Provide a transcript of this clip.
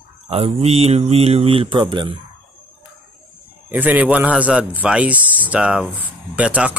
A real, real, real problem. If anyone has advice to have better